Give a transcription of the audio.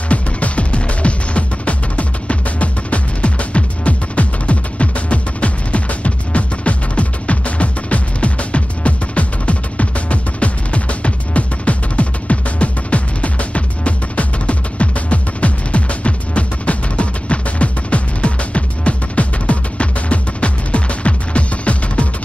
(no speech)